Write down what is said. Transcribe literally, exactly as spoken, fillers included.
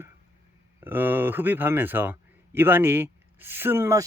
어, 흡입하면서 입안이 쓴맛.